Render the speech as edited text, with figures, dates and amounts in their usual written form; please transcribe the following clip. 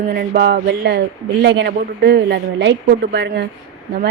நண்பா. பெல் ஐக்கனை போட்டுட்டு எல்லாருமே லைக் போட்டு பாருங்கள். இந்த மாதிரி.